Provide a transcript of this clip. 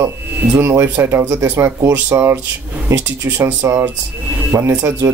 जुन website आउँछ त्यसमा course search, institution search भन्ने छ। जो।